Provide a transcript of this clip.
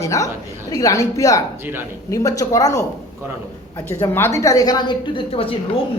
না? মাদি, হ্যাঁ। এটা কি রানিং পেয়ার? জি, রানিং। ডিম বাচ্চা করানো? করানো। আচ্ছা, মাদিটার এখানে আমি একটু দেখতে পাচ্ছি লোম।